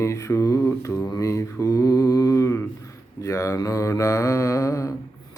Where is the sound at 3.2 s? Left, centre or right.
Left.